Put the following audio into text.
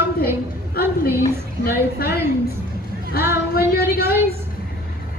Jumping, and please, no phones. And when you're ready, guys.